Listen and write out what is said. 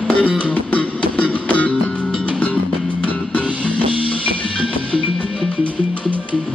(no speech)